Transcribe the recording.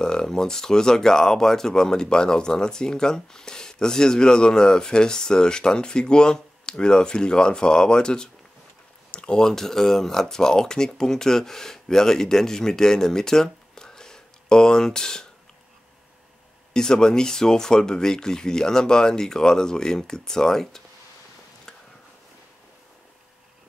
monströser gearbeitet, weil man die Beine auseinanderziehen kann. Das hier ist wieder so eine feste Standfigur, wieder filigran verarbeitet und hat zwar auch Knickpunkte, wäre identisch mit der in der Mitte und ist aber nicht so voll beweglich wie die anderen beiden, die gerade so eben gezeigt.